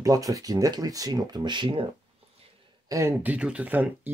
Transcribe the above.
Blad wat ik je net liet zien op de machine. En die doet het dan.